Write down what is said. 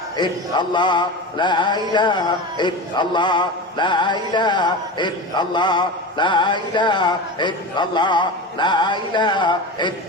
ইল্লাল্লাহ, লা ইলাহা ইল্লাল্লাহ, লা ইলাহা ইল্লাল্লাহ, লা ইলাহা ইল্লাল্লাহ, লা ইলাহা।